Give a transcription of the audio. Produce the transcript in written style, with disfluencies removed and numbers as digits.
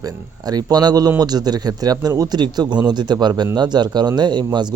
আর এই পোনাগুলো মজুদের ক্ষেত্রে আপনার অতিরিক্ত ঘন দিতে পারবেন না, যার কারণে এই মাছগুলো।